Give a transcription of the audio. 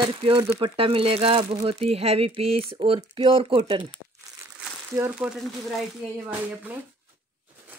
Pure दुपट्टा मिलेगा, बहुत ही heavy piece और प्योर कॉटन की वैरायटी है ये वाली अपनी।